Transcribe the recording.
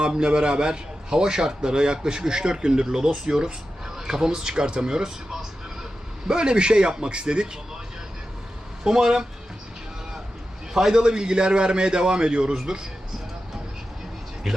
Abimle beraber hava şartları yaklaşık 3-4 gündür lodos diyoruz. Kafamızı çıkartamıyoruz. Böyle bir şey yapmak istedik. Umarım faydalı bilgiler vermeye devam ediyoruzdur.